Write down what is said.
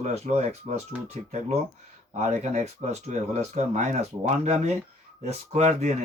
আসলো, x plus two ঠিক থাকলো, আর এখানে x plus two এর whole square minus one আমি স্কোয়ার দিয়ে।